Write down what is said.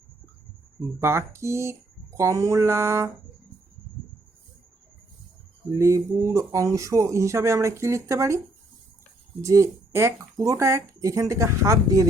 বাকি কমলা লেবুর অংশ হিসাবে আমরা কি লিখতে পারি? যে এক, পুরোটা এক, এখান থেকে হাফ দিয়ে।